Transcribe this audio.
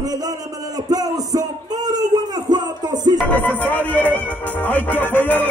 Regálenme el aplauso, Moro Guanajuato, si es necesario, hay que apoyar.